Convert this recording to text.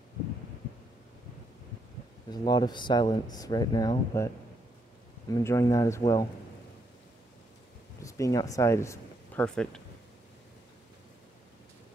There's a lot of silence right now, but I'm enjoying that as well. Just being outside is perfect.